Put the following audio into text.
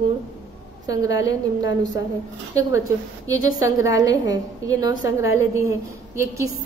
संग्रहालय निम्नानुसार है। देखो बच्चों, ये जो संग्रहालय है, ये 9 संग्रहालय दिए हैं, ये किस